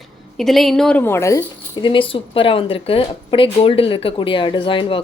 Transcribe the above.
இதில் இன்னொரு மாடல், இதுவுமே சூப்பராக வந்திருக்கு. அப்படியே கோல்டில் இருக்கக்கூடிய டிசைன் ஒர்க்.